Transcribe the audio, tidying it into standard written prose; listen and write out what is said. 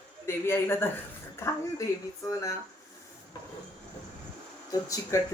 देवी आईला तर काय देवीचं ना तो चिकट.